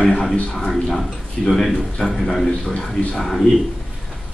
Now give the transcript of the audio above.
합의 사항이나 기존의 육자 회담에서의 합의 사항이.